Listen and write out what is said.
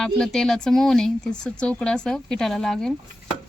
आपलं तेलाचं मोहन आहे ते चौकडं असं पिठाला लागेल.